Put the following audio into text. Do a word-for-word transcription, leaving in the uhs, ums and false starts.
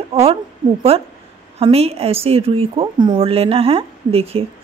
और ऊपर हमें ऐसे रुई को मोड़ लेना है। देखिए।